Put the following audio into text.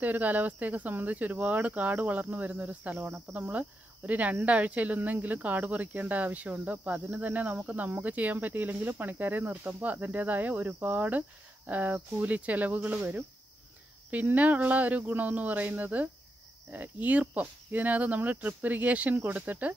ഒരു കാലാവസ്ഥയൊക്കെ സംബന്ധിച്ച് ഒരുപാട് കാട് വളർന്നു വരുന്നൊരു സ്ഥലമാണ്. അപ്പോൾ നമ്മൾ ഒരു രണ്ടാഴ്ചയിലൊന്നെങ്കിലും കാട് പറിക്കേണ്ട ആവശ്യമുണ്ട്. അപ്പോൾ അതിന് തന്നെ നമുക്ക് ചെയ്യാൻ പറ്റിയില്ലെങ്കിൽ പണിക്കാരെ നിർത്തുമ്പോൾ അതിന്റേതായ ഒരുപാട് കൂലി ചെലവുകൾ വരും. പിന്നെ ഉള്ള ഒരു ഗുണമെന്ന് പറയുന്നത് ഈർപ്പം. ഇതിനകത്ത് നമ്മൾ ഡ്രിപ്പ് ഇറിഗേഷൻ കൊടുത്തിട്ട്.